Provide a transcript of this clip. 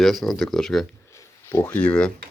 Jest, no tylko troszkę płochliwy.